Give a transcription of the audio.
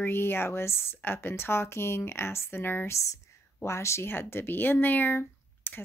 I was up and talking, asked the nurse why she had to be in there, because